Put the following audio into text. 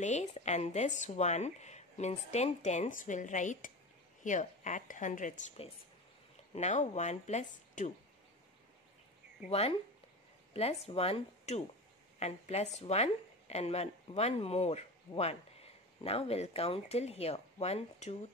Place, and this 1 means 10 tens will write here at hundreds place. Now 1 plus 2. 1 plus 1, 2, and plus 1 and 1 more 1. Now we'll count till here. 1, 2,